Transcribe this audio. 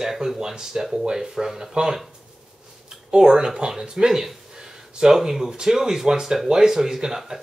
Exactly one step away from an opponent or an opponent's minion. So he moved 2, he's one step away, so he's going to